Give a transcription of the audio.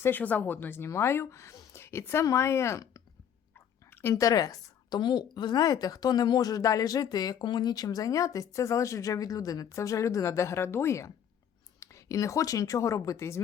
Все, що завгодно знімаю. І це має інтерес. Тому, ви знаєте, хто не може далі жити, кому нічим зайнятися, це залежить вже від людини. Це вже людина деградує і не хоче нічого робити.